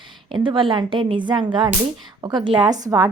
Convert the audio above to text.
ఎందువల్ల అంటే నిజంగా అండి, ఒక గ్లాస్ వాటర్.